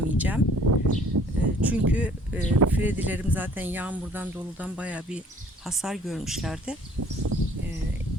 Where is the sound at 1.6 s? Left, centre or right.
Centre.